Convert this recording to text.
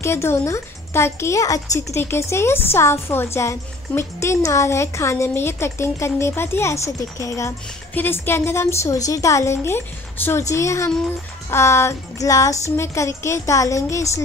के धोना ताकि ये अच्छी तरीके से ये साफ़ हो जाए, मिट्टी ना रहे खाने में। ये कटिंग करने के बाद ये ऐसे दिखेगा। फिर इसके अंदर हम सूजी डालेंगे। सूजी हम ग्लास में करके डालेंगे।